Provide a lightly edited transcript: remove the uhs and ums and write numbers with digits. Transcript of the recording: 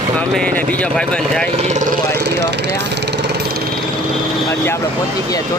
અમે એને બીજો ભાઈબંધ જાય છે. જો આવી ગયો આપણે. અત્યારે આપણે પહોંચી ગયા.